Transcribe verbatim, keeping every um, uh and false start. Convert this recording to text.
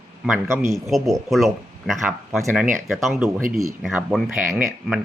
มันก็มีขั้วบวกขั้วลบนะครับ เพราะฉะนั้นเนี่ยจะต้องดูให้ดีนะครับ บนแผงเนี่ยมัน